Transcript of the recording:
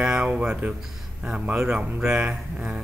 Cao và được mở rộng ra.